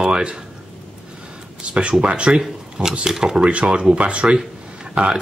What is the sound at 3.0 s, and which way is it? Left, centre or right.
Speech, centre.